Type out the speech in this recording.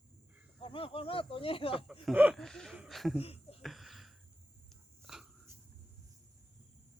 คอนมาคอนมาตัวนี้เหรอ